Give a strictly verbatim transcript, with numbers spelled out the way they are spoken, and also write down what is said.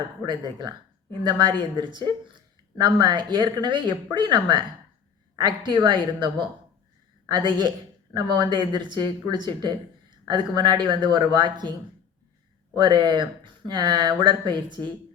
கூட எந்திரிக்கலாம். இந்த மாதிரி எந்திரிச்சு நம்ம ஏற்கனவே எப்படி நம்ம ஆக்டிவாக இருந்தோமோ அதையே நம்ம வந்து எந்திரிச்சு குளிச்சுட்டு, அதுக்கு முன்னாடி வந்து ஒரு வாக்கிங், ஒரு உடற்பயிற்சி.